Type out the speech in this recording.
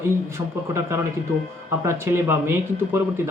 এই সম্পর্কটার কারণে কিন্তু আপনার ছেলে বা মেয়ে কিন্তু পরবর্তী।